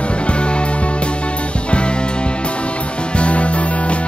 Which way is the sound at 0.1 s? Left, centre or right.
Left.